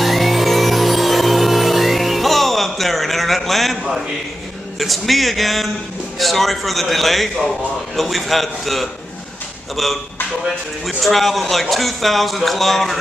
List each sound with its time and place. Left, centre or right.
0.0 s music: centre
4.7 s a man's voice: centre
10.4 s a man's voice: centre